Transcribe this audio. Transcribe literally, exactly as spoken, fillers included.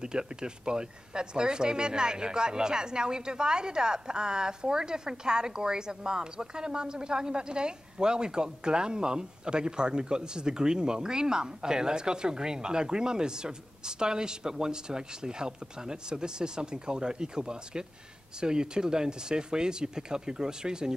To get the gift by by That's Thursday Friday. midnight. You've Very nice. I love it. got your chance. Now, we've divided up uh, four different categories of moms. What kind of moms are we talking about today? Well, we've got Glam Mum. I beg your pardon. We've got, this is the Green Mum. Green Mum. Okay, let's go through Green Mum. Now, Green Mum is sort of stylish but wants to actually help the planet. So this is something called our Eco Basket. So you tootle down to Safeways, you pick up your groceries, and you